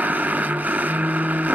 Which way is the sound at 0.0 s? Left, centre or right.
Right.